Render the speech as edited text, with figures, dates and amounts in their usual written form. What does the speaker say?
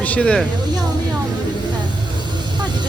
Bir şey de. Yağmur yağmur lütfen. Hadi.